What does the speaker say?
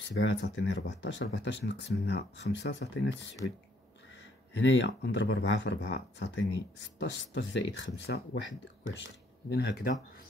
7 تعطيني 14، 14 نقص منها 5 تعطينا 9. هنايا نضرب 4 في 4 تعطيني 16، 16 زائد 5 21. إذن هكذا.